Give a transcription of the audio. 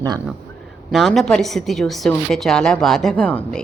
నాన్న పరిస్థితి చూస్తూ ఉంటే చాలా బాధగా ఉంది.